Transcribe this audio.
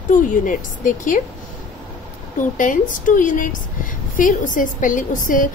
2 units. देखिए 2 tens 2 units. फिर उसे स्पेलिंग, उसे।